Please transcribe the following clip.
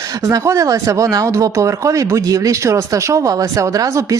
Знаходилася вона у двоповерховій будівлі, що розташовувалася одразу після